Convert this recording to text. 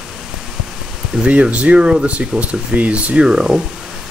V of 0, this equals to V0.